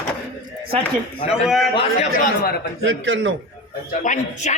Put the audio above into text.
Sachin. 91. 95.